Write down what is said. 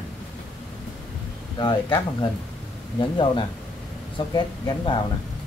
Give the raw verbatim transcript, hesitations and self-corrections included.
Rồi cáp màn hình nhấn vô nè, socket gắn vào nè.